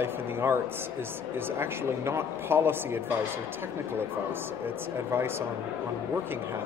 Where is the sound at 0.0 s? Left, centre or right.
Right.